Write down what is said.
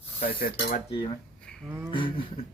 ใส่เสร็จไปวัดจีไหม